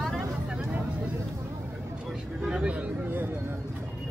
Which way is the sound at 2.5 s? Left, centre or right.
Centre.